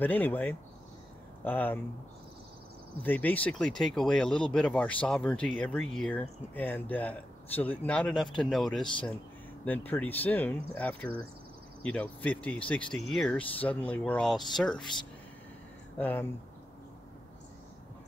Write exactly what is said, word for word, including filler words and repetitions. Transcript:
But anyway, um, they basically take away a little bit of our sovereignty every year, and uh, so that not enough to notice, and then pretty soon, after, you know, fifty, sixty years, suddenly we're all serfs. Um,